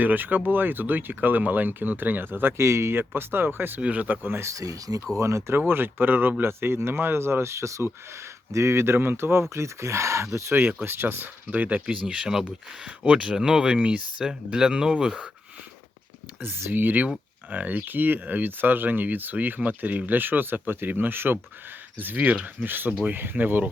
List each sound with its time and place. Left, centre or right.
0.0 s speech: right
4.5 s speech: right
5.5 s speech: right
10.5 s speech: right
16.4 s speech: right